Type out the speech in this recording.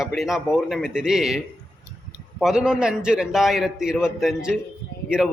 அப்படின்னா பௌர்ணமி திதி 11/5/2025 இரவு.